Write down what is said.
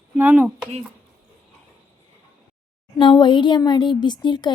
ನಾನು. ನಾವು ಐಡಿಯಾ ಮಾಡಿ ಬಿಸಿನೀರು.